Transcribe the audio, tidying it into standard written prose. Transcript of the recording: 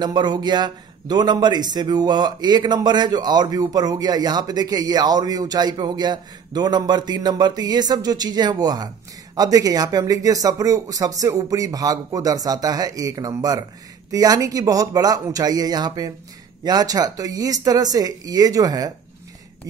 Number हो गया, 2 number इससे भी हुआ, 1 नंबर है जो और भी ऊपर हो गया। यहाँ पे देखिए ये और भी ऊंचाई पे हो गया, 2 नंबर, 3 नंबर। तो ये सब जो चीजें हैं वो है। अब देखिए यहाँ पे हम लिख दिए सबसे ऊपरी भाग को दर्शाता है 1 नंबर, तो यानी कि बहुत बड़ा ऊंचाई है यहाँ पे यहाँ। अच्छा, तो इस तरह से ये जो है।